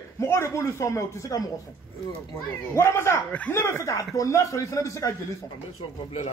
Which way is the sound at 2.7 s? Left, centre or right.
Left.